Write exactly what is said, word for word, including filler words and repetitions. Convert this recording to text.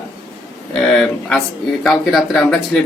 আজ কালকে রাত্রে আমরা ছেলে।